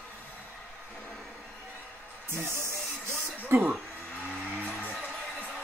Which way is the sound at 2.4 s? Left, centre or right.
Right.